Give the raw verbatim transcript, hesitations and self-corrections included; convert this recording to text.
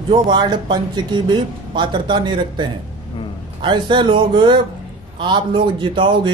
जो वार्ड पंच की भी पात्रता नहीं रखते हैं, ऐसे लोग आप लोग जिताओगे।